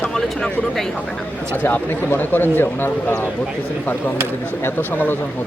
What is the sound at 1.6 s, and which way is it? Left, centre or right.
A man's voice, left.